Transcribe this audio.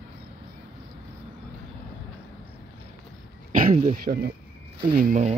Deixar meu limão.